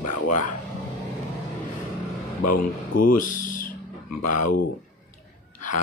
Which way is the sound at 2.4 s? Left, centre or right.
Left.